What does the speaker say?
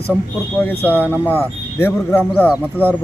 ಸಂಪೂರ್ಣವಾಗಿ ಸಹ ನಮ್ಮ ದೇವೂರು ಗ್ರಾಮದ ಮತದಾರರು.